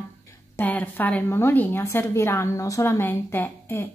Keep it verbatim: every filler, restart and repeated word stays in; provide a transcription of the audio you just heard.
Per fare il monolinea serviranno solamente eh,